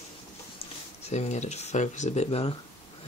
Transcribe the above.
See if we can get it to focus a bit better.